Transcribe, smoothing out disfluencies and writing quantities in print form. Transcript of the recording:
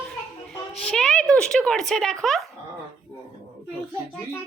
সেই দুষ্টু করছে দেখো। কিছুই।